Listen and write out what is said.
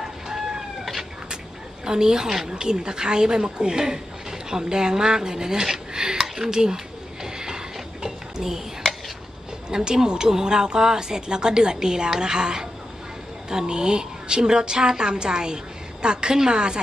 ตอนนี้หอมกลิ่นตะไคร้ใบมะกรูด หอมแดงมากเลยนะเนี่ย จริงๆ นี่ น้ำจิ้มหมูจุ่มของเราก็เสร็จแล้วก็เดือดดีแล้วนะคะ ตอนนี้ชิมรสชาติตามใจ ตักขึ้นมาใส่